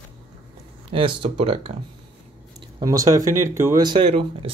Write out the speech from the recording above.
Esto por acá. Vamos a definir que V0 es